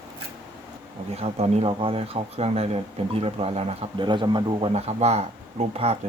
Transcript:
โอเคครับ ตอนนี้เราก็ได้เข้าเครื่องได้เป็นที่เรียบร้อยแล้วนะครับ เดี๋ยวเราจะมาดูกันนะครับว่ารูปภาพจะ